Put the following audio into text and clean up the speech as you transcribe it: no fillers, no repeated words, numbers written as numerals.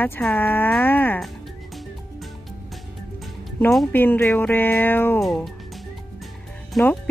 ช้าๆนกบินเร็วๆนก